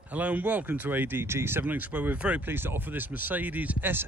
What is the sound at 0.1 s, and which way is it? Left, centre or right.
Speech, centre.